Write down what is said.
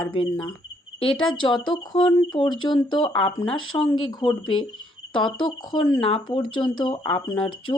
পারবেন না। এটা যতক্ষণ পর্যন্ত আপনার সঙ্গে ঘটবে ততক্ষণ না পর্যন্ত আপনার চোখ।